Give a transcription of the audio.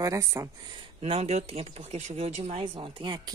Oração. Não deu tempo, porque choveu demais ontem. Aqui.